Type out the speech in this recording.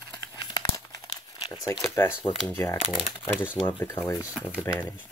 That's like the best looking Jackal. I just love the colors of the Banished.